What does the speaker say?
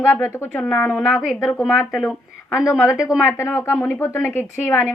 బ్రతుకుచున్నాను. నాకు ఇద్దరు కుమార్తెలు. అందు మొదటి కుమార్తెను ఒక మునిపుత్రునికిచ్చి వాని.